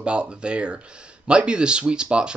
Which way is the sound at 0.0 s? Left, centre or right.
Right.